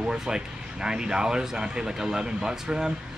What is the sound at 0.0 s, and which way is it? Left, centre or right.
Speech, centre.